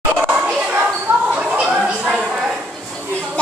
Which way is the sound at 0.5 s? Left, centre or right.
Centre.